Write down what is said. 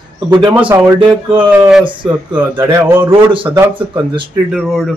गुड्डेमा सावर्डेक धड्या हो रोड सदांच congested road.